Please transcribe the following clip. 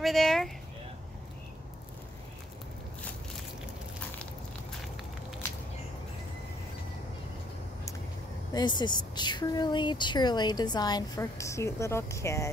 Over there? Yeah. This is truly, truly designed for cute little kids.